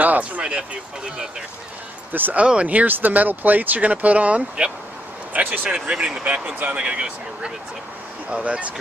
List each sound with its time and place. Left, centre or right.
0.0 s speech: right; by 1.3 s centre
2.3 s speech: right
5.3 s speech: right
5.9 s speech: centre
6.9 s speech: centre